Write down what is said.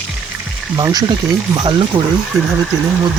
মাংসটাকে ভালো করে এভাবে তেলের মধ্যে।